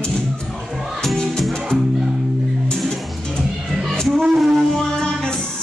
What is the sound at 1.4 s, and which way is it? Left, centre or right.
Music, centre.